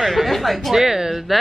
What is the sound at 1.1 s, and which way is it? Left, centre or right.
Speech, centre.